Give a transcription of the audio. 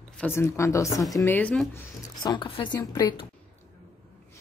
Tô fazendo com adoçante mesmo, só um cafezinho preto.